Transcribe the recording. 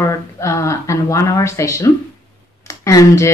For an 1 hour session. And